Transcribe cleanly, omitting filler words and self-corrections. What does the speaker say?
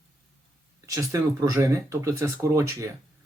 частину пружини, тобто це скорочує.